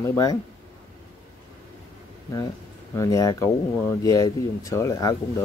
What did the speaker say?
Mới bán. Đó. Nhà cũ về thì dùng sửa lại ở cũng được.